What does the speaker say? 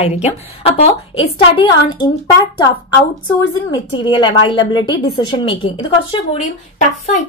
ആയിരിക്കും. അപ്പോ a study on impact of outsourcing material availability decision making. ഇത് കുറച്ചും കൂടിയും ടഫായിട്ട്.